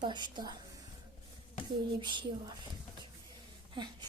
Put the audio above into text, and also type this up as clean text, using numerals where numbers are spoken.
Başta böyle bir şey var. Heh.